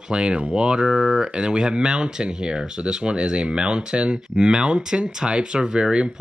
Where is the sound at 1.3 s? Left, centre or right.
Right.